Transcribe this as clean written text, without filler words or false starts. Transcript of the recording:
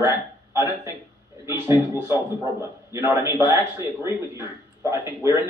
I don't think these things will solve the problem. You know what I mean? But I actually agree with you that I think we're in